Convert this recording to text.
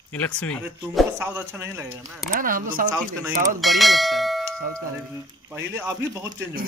लक्ष्मी। अरे तुमको साउथ अच्छा नहीं लगेगा ना? ना ना, हम तो साउथ के नहीं। साउथ बढ़िया लगता है। साउथ का अरे पहले, अभी बहुत चेंज हो।